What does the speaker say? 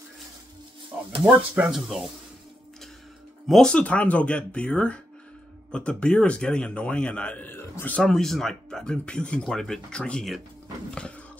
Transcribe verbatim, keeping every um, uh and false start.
Um, they're more expensive though. Most of the times I'll get beer, but the beer is getting annoying, and I, for some reason I, I've been puking quite a bit drinking it.